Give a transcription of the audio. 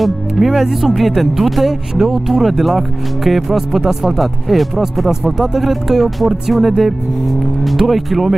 Mie mi-a zis un prieten, du-te și dă o tură de lac, că e proaspăt asfaltat. E proaspăt asfaltată, cred că e o porțiune de 2 km.